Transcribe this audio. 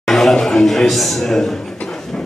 Onorat congres.